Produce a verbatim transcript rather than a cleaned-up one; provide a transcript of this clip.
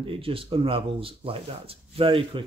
It just unravels like that very quickly.